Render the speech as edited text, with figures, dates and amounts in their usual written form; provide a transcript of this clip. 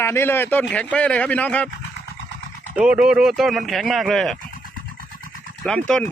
นาดนี้เลยต้นแข็งเป๊ะเลยครับพี่น้องครับ ดูดูดูต้นมันแข็งมากเลย ลำต้น